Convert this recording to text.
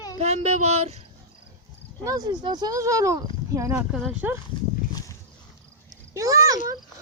Pembe var. Nasıl isterseniz öyle olur. Yani arkadaşlar. Yılan.